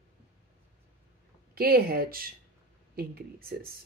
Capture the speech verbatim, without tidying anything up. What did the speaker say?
K H increases.